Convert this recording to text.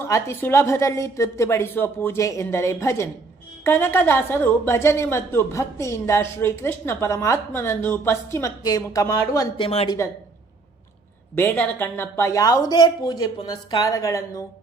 ಅತಿ ಸುಲಭದಲ್ಲಿ ತೃಪ್ತಿಪಡಿಸುವ ಪೂಜೆ ಎಂದರೆ ಭಜನೆ. ಕನಕದಾಸರು ಭಜನೆ ಮತ್ತು ಭಕ್ತಿಯಿಂದ ಶ್ರೀಕೃಷ್ಣ ಪರಮಾತ್ಮನನ್ನು ಪಶ್ಚಿಮಕ್ಕೆ ಮುಖ ಮಾಡುವಂತೆ ಮಾಡಿದರು. ಬೇಡರ ಕಣ್ಣಪ್ಪ ಯಾವುದೇ ಪೂಜೆ ಪುನಸ್ಕಾರಗಳನ್ನು.